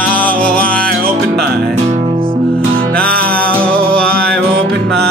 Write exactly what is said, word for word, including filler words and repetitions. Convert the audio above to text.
I open my eyes. Now I open my